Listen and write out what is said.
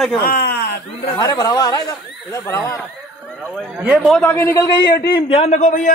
हमारे भरावा आ रहा है इधर, इधर भरावा आ रहा है। ये बहुत आगे निकल गई है टीम, ध्यान रखो भैया।